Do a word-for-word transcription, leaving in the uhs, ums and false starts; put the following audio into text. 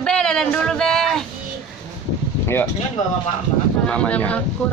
Be, dadah dulu, Be. Yuk. Mamanya. Aku.